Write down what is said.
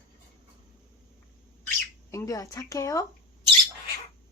앵두야, 착해요?